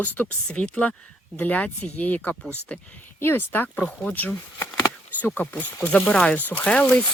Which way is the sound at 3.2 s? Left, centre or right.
Left.